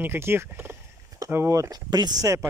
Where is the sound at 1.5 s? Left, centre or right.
Right.